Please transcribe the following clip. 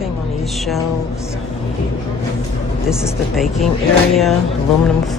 On these shelves. This is the baking area, aluminum.